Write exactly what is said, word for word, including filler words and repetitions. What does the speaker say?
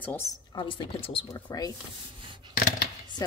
Pencils. Obviously pencils work, right? So.